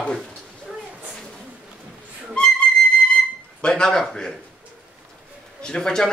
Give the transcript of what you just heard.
Băi, n-aveam fluiere. Și le făceam.